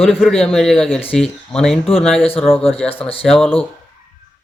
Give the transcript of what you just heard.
తొలి ఎమ్మెల్యేగా గెలిచి మన ఇంటూరి నాగేశ్వరరావు గారు చేస్తున్న సేవలు.